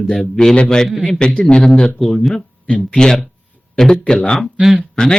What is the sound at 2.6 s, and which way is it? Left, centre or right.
Speech, left.